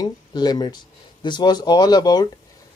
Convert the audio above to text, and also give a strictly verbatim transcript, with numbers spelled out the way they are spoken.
Limits. This was all about.